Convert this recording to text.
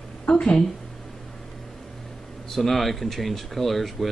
Okay. So now I can change the colors with